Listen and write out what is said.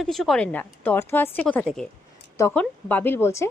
কিছু করেন না, তো অর্থ আসছে কোথা থেকে? তখন বাবিল বলছে।